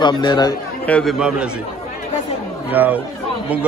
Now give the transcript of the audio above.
Fam nee na xew bi maam la si. Waaw. Mu.